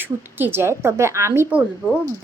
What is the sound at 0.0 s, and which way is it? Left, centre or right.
A woman's voice, right.